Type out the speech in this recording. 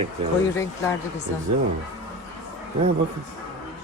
Koyu renkler de güzel. Güzel mi? Ha bakın.